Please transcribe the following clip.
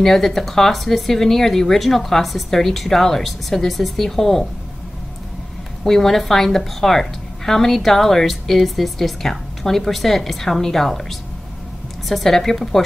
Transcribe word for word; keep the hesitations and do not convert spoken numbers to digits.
Know that the cost of the souvenir, the original cost is thirty-two dollars. So this is the whole. We want to find the part. How many dollars is this discount? twenty percent is how many dollars? So set up your proportion.